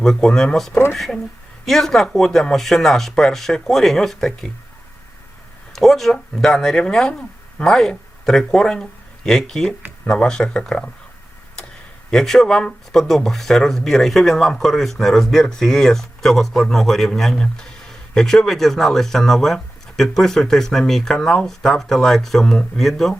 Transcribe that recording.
Виконуємо спрощення і знаходимо, що наш перший корінь ось такий. Отже, дане рівняння має три корені, які на ваших екранах. Якщо вам сподобався розбір, якщо він вам корисний розбір цього складного рівняння, якщо ви дізналися нове, підписуйтесь на мій канал, ставте лайк цьому відео.